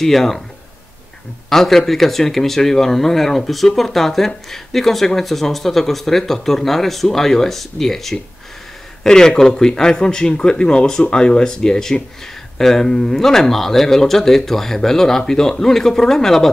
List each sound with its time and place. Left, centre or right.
0.0 s speech: centre
1.5 s speech: centre